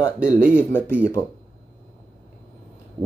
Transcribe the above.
Not believe me, people.